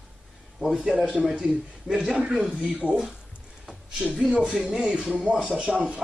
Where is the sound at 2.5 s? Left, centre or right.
Centre.